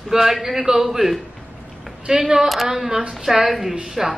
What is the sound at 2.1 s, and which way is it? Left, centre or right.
Speech, right.